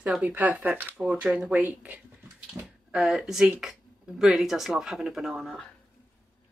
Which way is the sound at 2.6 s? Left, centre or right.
Right.